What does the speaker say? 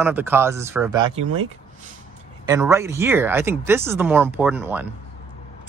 One of the causes for a vacuum leak. And right here, I think this is the more important one.